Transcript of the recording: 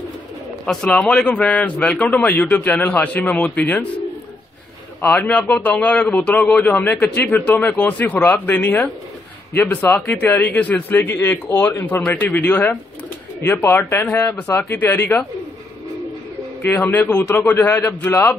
अस्सलाम वालेकुम friends, welcome to my YouTube channel Hashim Mahmood pigeons. आज मैं आपको बताऊंगा कि कबूतरों को जो हमने कच्ची फिरतों में कौन सी खुराक देनी है। ये बैसाख की तैयारी के सिलसिले की एक और इंफॉर्मेटिव वीडियो है। ये पार्ट 10 है बैसाख की तैयारी का, कि हमने कबूतरों को जो है जब जुलाब।